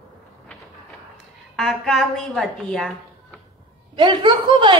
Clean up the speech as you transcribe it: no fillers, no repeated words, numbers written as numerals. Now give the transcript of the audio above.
Acá arriba, tía. El rojo va.